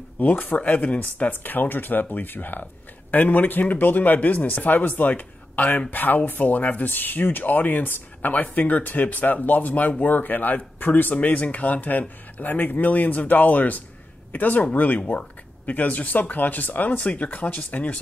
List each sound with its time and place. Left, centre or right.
0.2 s speech: left